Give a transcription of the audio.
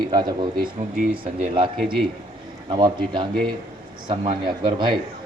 राजाभाऊ देशमुखजी, संजय लाखेजी, नवाबजी डांगे, सन्मान्य अकबरभाई.